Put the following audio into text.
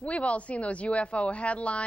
We've all seen those UFO headlines.